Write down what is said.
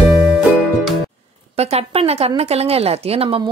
இப்போ கட் பண்ண கருணக்கிழங்கு எல்லாத்தையும் நம்ம